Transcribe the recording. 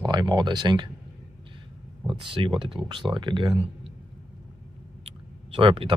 Live mode, I think. Let's see what it looks like again. So yep, it